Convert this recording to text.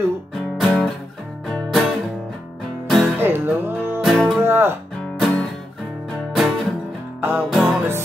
Hey Laura, I wanna.